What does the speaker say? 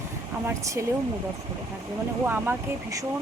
আমার ছেলেও mood of করে থাকবে, মানে ও আমাকে ভীষণ।